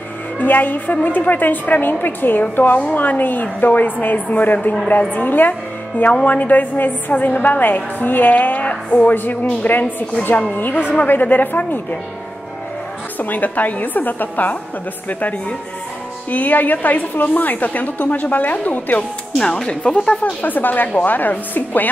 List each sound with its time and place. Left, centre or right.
0.4 s a woman's voice: left
13.2 s a woman's voice: left
19.4 s speech: centre
20.4 s a woman's voice: left